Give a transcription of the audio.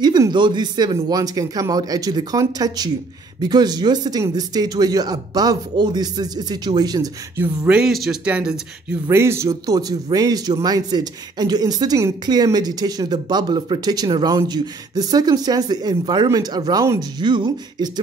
Even though these 7 wands can come out at you, they can't touch you because you're sitting in this state where you're above all these situations. You've raised your standards, you've raised your thoughts, you've raised your mindset, and you're sitting in clear meditation with a bubble of protection around you. The circumstance, the environment around you is different.